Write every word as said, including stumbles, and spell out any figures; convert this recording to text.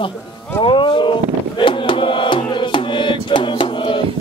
Oh.